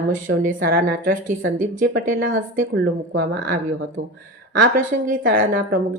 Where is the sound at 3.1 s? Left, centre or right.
Right.